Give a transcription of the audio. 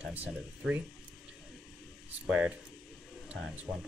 Times 10 to the 3 squared times 1.